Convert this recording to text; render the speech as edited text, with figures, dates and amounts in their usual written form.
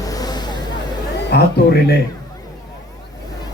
ஆத்தூரிலே.